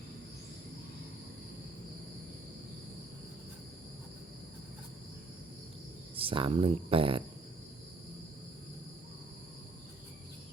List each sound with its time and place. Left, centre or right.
6.1 s speech: right